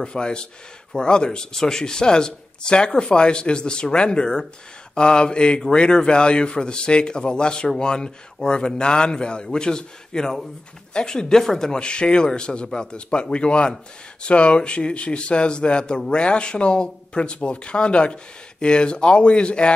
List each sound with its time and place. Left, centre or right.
0.0 s speech: centre